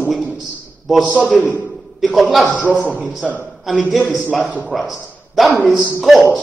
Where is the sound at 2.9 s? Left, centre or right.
Centre.